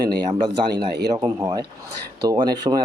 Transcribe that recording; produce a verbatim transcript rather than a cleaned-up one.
নেই, আমরা জানি না, এরকম হয়। তো অনেক সময়।